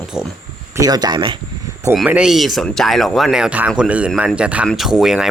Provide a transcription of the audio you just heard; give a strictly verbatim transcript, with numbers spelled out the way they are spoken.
ผม พี่เข้าใจไหม ผมไม่ได้สนใจหรอกว่าแนวทางคนอื่นมันจะทำโชว์ยังไง